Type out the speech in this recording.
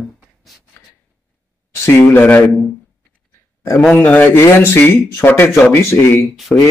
C will arrive. Among A and C, shortest job is A. So A.